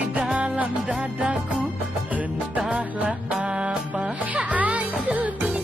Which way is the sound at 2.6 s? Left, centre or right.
Centre.